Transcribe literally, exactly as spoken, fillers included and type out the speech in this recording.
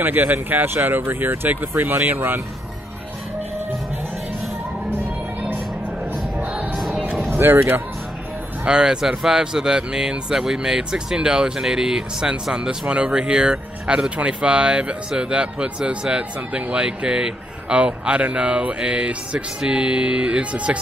Gonna go ahead and cash out over here, take the free money and run. There we go. All right, it's out of five, so that means that we made sixteen dollars and eighty cents on this one over here out of the twenty-five, so that puts us at something like a, oh, I don't know, a sixty, it's a sixty.